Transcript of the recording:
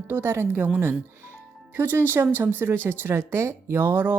또 다른 경우는 표준시험 점수를 제출할 때 여러